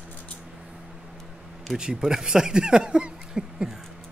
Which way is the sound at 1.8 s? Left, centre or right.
Centre.